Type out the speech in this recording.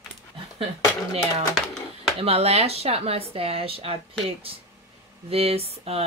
Now, in my last Shop My Stash, I picked this